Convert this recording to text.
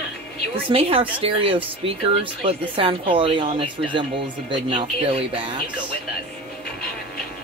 This may have stereo speakers, but the sound quality on this resembles a Big Mouth Billy Bass.